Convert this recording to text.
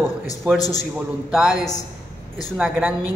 Esfuerzos y voluntades, es una gran